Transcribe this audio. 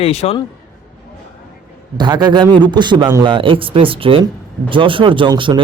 Station. ঢাকাগামী Rupasi Bangla express train Jessore জংশনে।